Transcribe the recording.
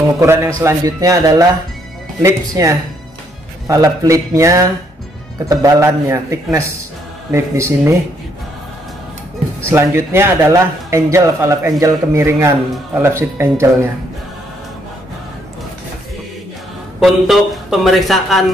Pengukuran yang selanjutnya adalah lipsnya, valve lipnya, ketebalannya, thickness lip di sini. Selanjutnya adalah angle, valve angle kemiringan, valve seat angle-nya. Untuk pemeriksaan